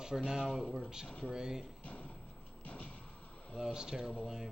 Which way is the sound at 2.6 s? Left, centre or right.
Left.